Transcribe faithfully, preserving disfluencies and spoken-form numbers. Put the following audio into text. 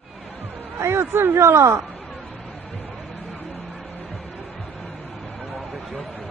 哎呦，这么漂亮！